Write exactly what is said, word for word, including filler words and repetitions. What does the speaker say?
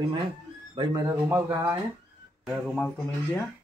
में भाई मेरा रुमाल कहाँ है? मेरा रुमाल तो मिल गया।